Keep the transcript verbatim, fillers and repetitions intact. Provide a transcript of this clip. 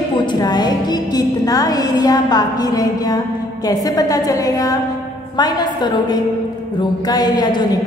पूछ रहा है कि कितना एरिया बाकी रह गया, कैसे पता चलेगा? माइनस करोगे, रूम का एरिया जो निकला।